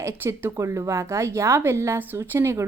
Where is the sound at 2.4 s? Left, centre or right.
Right.